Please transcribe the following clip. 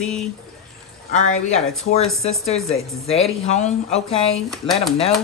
All right, we got a Taurus sisters at Zaddy home, okay? Let them know.